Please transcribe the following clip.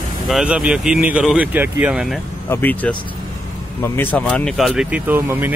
Guys आप यकीन नहीं करोगे क्या किया मैंने अभी जस्ट। मम्मी सामान निकाल रही थी तो मम्मी ने।